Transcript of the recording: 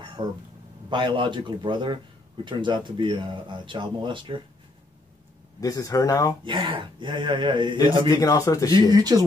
Her biological brother, who turns out to be a child molester. This is her now? Yeah. They're just digging all sorts of shit. You just